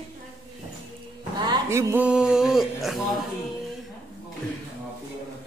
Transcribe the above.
Ibu.